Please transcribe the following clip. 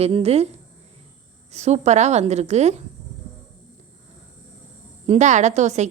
வெந்து சூப்பராக வந்திருக்கு. இந்த அடை தோசை.